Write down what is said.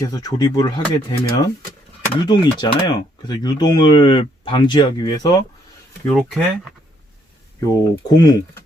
그래서 조립을 하게 되면 유동이 있잖아요. 그래서 유동을 방지하기 위해서 이렇게 요 고무.